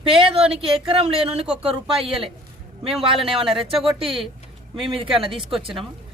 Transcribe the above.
పేదోనికి ఎకరం లేనోనికి ఒక్క రూపాయి ఇయ్యలే. మేము వాళ్ళని ఏమైనా రెచ్చగొట్టి మీ మీదకైనా తీసుకొచ్చినాము?